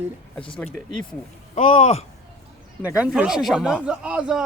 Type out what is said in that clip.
I just like the 衣服。哦，那感觉是什么？